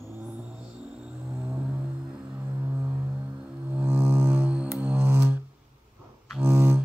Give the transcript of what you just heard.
(no speech)